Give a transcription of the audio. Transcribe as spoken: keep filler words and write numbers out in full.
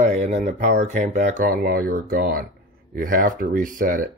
And then the power came back on while you were gone. You have to reset it.